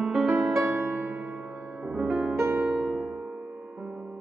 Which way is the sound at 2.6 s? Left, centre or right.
Centre.